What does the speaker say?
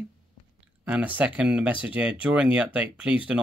And a second message here, during the update, please do not